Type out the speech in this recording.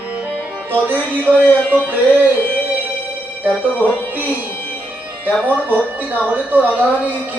তোদের হৃদয়ে এত প্রেম, এত ভক্তি, এমন ভক্তি না হলে তো রাধারানী কি।